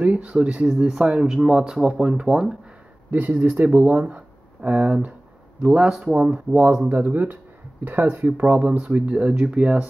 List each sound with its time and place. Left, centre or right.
0.0 s speech: centre
3.1 s speech: right
5.9 s speech: centre
6.3 s speech: centre
8.3 s speech: centre